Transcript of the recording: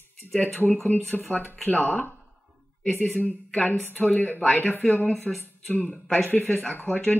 Der Ton kommt sofort klar. Es ist eine ganz tolle Weiterführung zum Beispiel fürs Akkordeon.